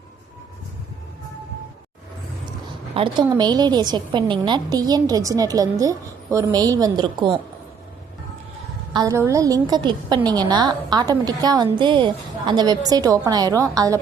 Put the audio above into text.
அடுத்து உங்கள் மெயில் ஐடியை செக் பண்ணிங்கன்னா டிஎன் ரெஜினெட்லேருந்து ஒரு மெயில் வந்திருக்கும். அதில் உள்ள லிங்க்கை கிளிக் பண்ணிங்கன்னா ஆட்டோமேட்டிக்காக வந்து அந்த வெப்சைட் ஓப்பன் ஆயிரும். அதில்.